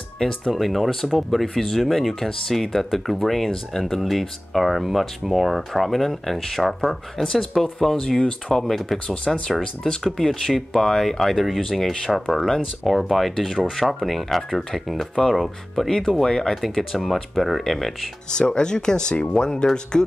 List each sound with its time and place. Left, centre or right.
0.2 s speech: centre
9.0 s speech: left
10.1 s speech: centre
12.8 s speech: centre
18.5 s speech: left